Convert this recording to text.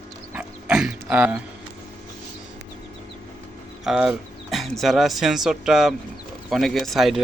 আর যারা সেন্সরটা অনেকে সাইডে।